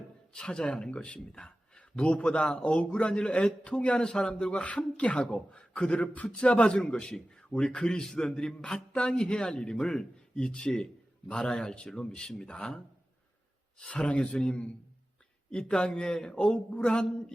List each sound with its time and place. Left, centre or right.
0.3 s a man's voice: left
1.4 s a sound: centre
1.8 s a man's voice: left